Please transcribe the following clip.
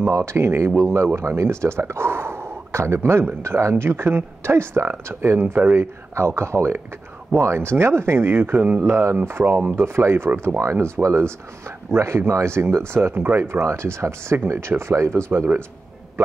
Martini will know what I mean. It's just that kind of moment, and you can taste that in very alcoholic wines. And the other thing that you can learn from the flavour of the wine, as well as recognizing that certain grape varieties have signature flavours, whether it's